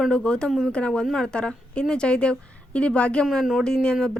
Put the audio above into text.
ಗೌತಮ್ ಭೂಮಿಕನ ಒಂದು ಮಾಡ್ತಾರೆ. ಇನ್ನು ಜಯದೇವ್ ಇಲ್ಲಿ ಭಾಗ್ಯಮ್ಮನ ನೋಡಿದೀನಿ ಅನ್ನೋ.